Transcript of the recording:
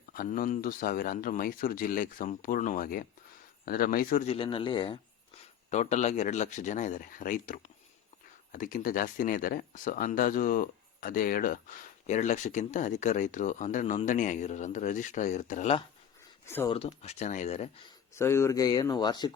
11,000 ಅಂದರೆ ಮೈಸೂರು ಜಿಲ್ಲೆಗೆ ಸಂಪೂರ್ಣವಾಗಿ, ಅಂದರೆ ಮೈಸೂರು ಜಿಲ್ಲೆಯಲ್ಲಿ ಟೋಟಲಾಗಿ 2 ಲಕ್ಷ ಜನ ಇದ್ದಾರೆ ರೈತರು, ಅದಕ್ಕಿಂತ ಜಾಸ್ತಿನೇ ಇದ್ದಾರೆ. ಸೊ ಅಂದಾಜು ಅದೇ 2 ಲಕ್ಷಕ್ಕಿಂತ ಅಧಿಕ ರೈತರು, ಅಂದರೆ ನೋಂದಣಿ ಆಗಿರೋರು, ಅಂದರೆ ರಿಜಿಸ್ಟರ್ ಆಗಿರ್ತಾರಲ್ಲ, ಸೊ ಅವ್ರದ್ದು ಅಷ್ಟು ಜನ ಇದ್ದಾರೆ. ಸೊ ಇವ್ರಿಗೆ ಏನು ವಾರ್ಷಿಕ.